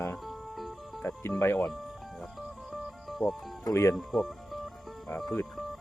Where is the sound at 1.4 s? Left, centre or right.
Left.